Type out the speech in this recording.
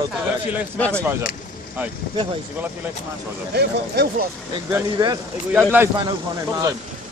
Ik wil even je legitimatiebewijs hebben. Hey. Wegwezen. Ik wil even je legitimatiebewijs hebben. Heel, heel vlot. Ik ben niet weg. Jij blijft mij ook gewoon even. Kom eens even.